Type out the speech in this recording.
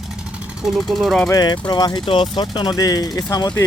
কুলুকুলু রবে প্রবাহিত ছোট্ট নদী ইছামতি।